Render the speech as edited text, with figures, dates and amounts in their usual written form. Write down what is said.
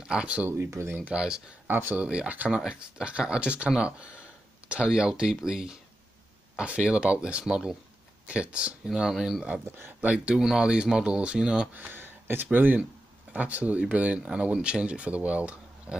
Absolutely brilliant, guys. Absolutely. I just cannot tell you how deeply I feel about this model kits. You know what I mean? I like doing all these models, you know, it's brilliant. Absolutely brilliant, and I wouldn't change it for the world.